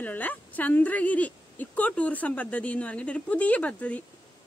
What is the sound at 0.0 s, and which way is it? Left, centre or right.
A woman's voice, left.